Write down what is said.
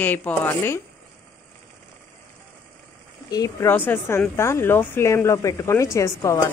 అయిపోవాలి. ఈ ప్రాసెస్ అంతా లో ఫ్లేమ్లో పెట్టుకొని చేసుకోవాలి.